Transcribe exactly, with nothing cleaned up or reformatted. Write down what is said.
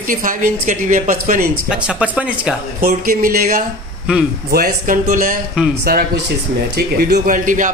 पचपन इंच का टीवी है, पचपन इंच का। अच्छा, पचपन इंच का। फोर के मिलेगा, हम्म वॉइस कंट्रोल है, हम्म। सारा कुछ इसमें है, ठीक है। वीडियो क्वालिटी भी आप।